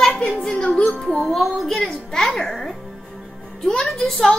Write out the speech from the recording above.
Weapons in the loot pool, what we'll get is better. Do you want to do solo?